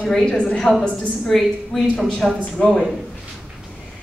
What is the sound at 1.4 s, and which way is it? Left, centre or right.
A woman's voice, centre.